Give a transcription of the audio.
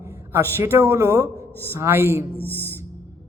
আর সেটা হলো সায়েন্স।